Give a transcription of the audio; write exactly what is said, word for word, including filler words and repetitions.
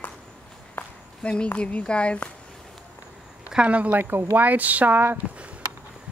Let me give you guys kind of like a wide shot.